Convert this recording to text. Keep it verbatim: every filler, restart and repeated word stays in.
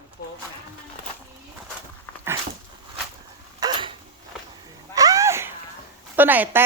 ตัวไหนแต